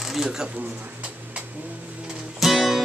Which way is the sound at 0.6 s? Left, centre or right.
Right.